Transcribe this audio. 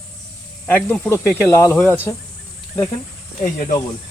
একদম পুরো পেকে লাল হয়ে আছে, দেখেন এই যে ডবল।